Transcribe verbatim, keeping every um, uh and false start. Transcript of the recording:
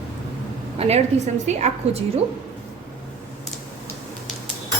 અને અડધી ચમચી આખું જીરું.